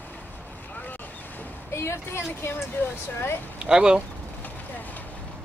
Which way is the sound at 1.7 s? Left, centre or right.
Left.